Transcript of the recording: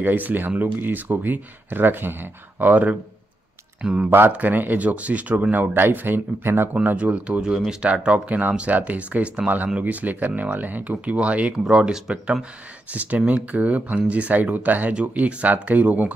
इसलिए हम लोग इसको भी रखे हैं। और बात करें एजोक्सीस्ट्रोबिन और डाइफेनाकोनाजोल, तो जो एमिस्टार टॉप के नाम से आते हैं, इसका इस्तेमाल हम लोग इसलिए करने वाले हैं क्योंकि वह एक broad spectrum systemic fungicide होता है जो एक साथ कई रोगों के